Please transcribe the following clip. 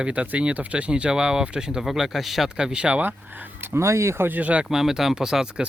Grawitacyjnie to wcześniej działało, wcześniej to w ogóle jakaś siatka wisiała. No i chodzi, że jak mamy tam posadzkę z